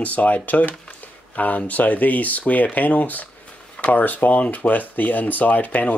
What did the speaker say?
Inside too. So these square panels correspond with the inside panel.